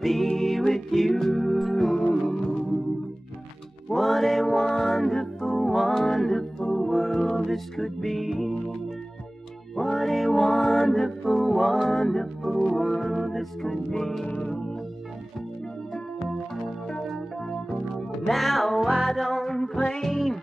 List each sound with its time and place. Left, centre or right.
0.0 s music: centre
3.9 s music: centre
9.8 s music: centre
14.2 s music: left
14.5 s organ: centre
17.1 s music: centre